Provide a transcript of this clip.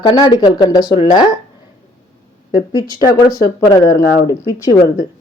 கண்ணாடி கல்கண்டை சொல்ல, இதை பிச்சுட்டா கூட செப்பறாதாருங்க, அப்படி பிச்சு வருது.